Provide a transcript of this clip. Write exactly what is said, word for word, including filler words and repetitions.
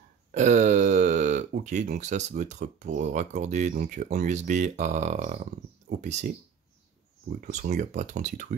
Euh, ok, donc ça, ça doit être pour raccorder donc en U S B à, au P C. De toute façon, il n'y a pas trente-six trucs.